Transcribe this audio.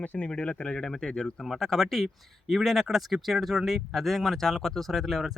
ఈ వీడియోలో తెలియజేయడం అయితే జరుగుతుందన్నమాట. కాబట్టి ఈ వీడియోని ఎక్కడ స్కిప్ చేయడం చూడండి. అదేవిధంగా మన ఛానల్ కొత్త రైతులు ఎవరైనా.